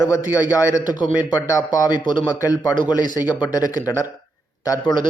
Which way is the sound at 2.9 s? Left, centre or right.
Left.